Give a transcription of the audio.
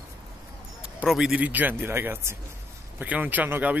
Proprio i dirigenti, ragazzi, perché non ci hanno capito.